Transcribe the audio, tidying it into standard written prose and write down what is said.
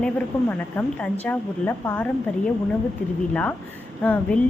அனைவருக்கும் வணக்கம். தஞ்சாவூரில் பாரம்பரிய உணவு திருவிழா வெள்ளி.